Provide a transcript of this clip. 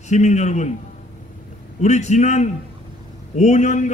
시민 여러분, 우리 지난 5년간.